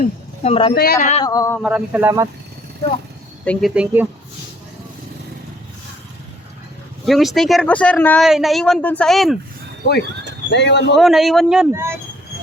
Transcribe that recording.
Maraming salamat. Oo, maraming salamat. Thank you, thank you. Yung sticker ko, sir, na naiwan dun sa inn. Uy, naiwan mo. Oo, naiwan yun.